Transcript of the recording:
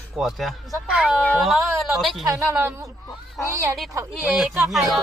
Quả thế. Sao có nó tới chờ nó là bây giờ đi thầu y có hai.